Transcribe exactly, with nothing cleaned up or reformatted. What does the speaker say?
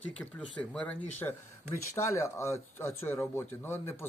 Тільки плюси. Ми раніше мечтали о, о цій роботі, але не.